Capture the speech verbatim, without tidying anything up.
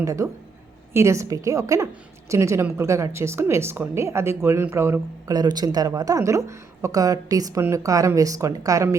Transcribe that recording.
ఉండదు ఈ రెసిపీకి, ఓకేనా? చిన్న చిన్న ముక్కలుగా కట్ చేసుకుని వేసుకోండి. అది golden brown colour వచ్చిన తర్వాత అందులో ఒక టీ స్పూన్ కారం వేసుకోండి. కారం.